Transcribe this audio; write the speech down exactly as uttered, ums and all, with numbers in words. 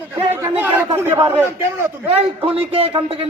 সে এখানে কেন থাকতে পারবে? এই খুনিকে এখান থেকে।